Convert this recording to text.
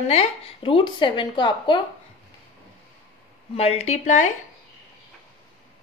है, √7 को आपको मल्टीप्लाई।